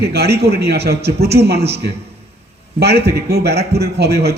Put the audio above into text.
গাড়ি করে নিয়ে আসা হচ্ছে প্রচুর মানুষকে বাইরে থেকে, কেউ ব্যারাকপুরের হবে হয়তো।